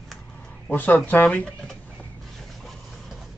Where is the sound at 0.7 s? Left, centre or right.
Left.